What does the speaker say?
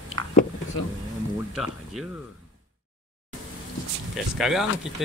So, mudah aja. Okay, sekarang kita